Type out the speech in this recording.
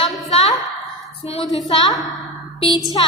सा स्मूथ सा पीछा।